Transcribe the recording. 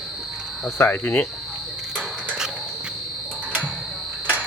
เอาใส่ทีนี้